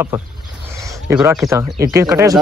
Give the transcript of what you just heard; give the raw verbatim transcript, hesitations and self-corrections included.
एक रख था एक कटे।